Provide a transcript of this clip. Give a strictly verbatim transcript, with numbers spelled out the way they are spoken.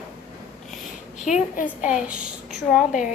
Here is a strawberry.